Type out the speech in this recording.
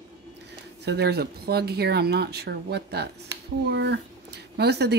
So there's a plug here. I'm not sure what that's for. Most of the